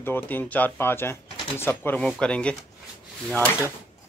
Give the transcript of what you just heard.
2 3 4 5 हैं, इन सबको रिमूव करेंगे यहाँ से।